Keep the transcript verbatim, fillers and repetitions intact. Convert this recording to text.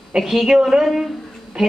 기교는.